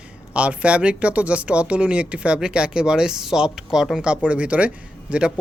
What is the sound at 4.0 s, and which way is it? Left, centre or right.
Speech, right.